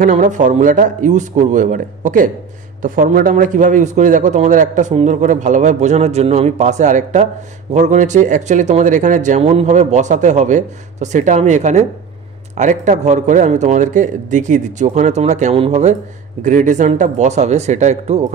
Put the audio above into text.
এখানে আমরা ফর্মুলাটা ইউজ করব এবারে। ওকে, তো ফর্মুলাটা আমরা কীভাবে ইউজ করি দেখো, তোমাদের একটা সুন্দর করে ভালোভাবে বোঝানোর জন্য আমি পাশে আরেকটা ঘর করে নিচ্ছি। অ্যাকচুয়ালি তোমাদের এখানে যেমনভাবে বসাতে হবে তো সেটা আমি এখানে আরেকটা ঘর করে আমি তোমাদেরকে দেখিয়ে দিচ্ছি। ওখানে তোমরা কেমনভাবে গ্রেডেশনটা বসাবে সেটা একটু।